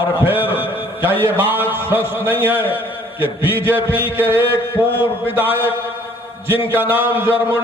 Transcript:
और फिर क्या ये बात सच नहीं है कि बीजेपी के एक पूर्व विधायक जिनका नाम जर्मन।